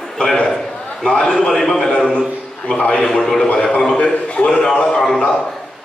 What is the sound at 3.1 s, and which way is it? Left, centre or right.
Speech, centre.